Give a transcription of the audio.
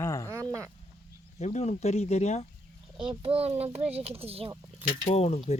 ஆமாம். எப்படி உனக்கு பெருக்கி தெரியும்? எப்போ ஒன்று பெருக்க தெரியும். எப்போ உனக்கு?